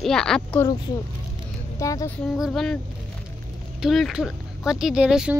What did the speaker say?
यहाँ आँपको रुख, त्यहाँ त सुँगुर पनि ठुल्ठुलो, कति धेरै।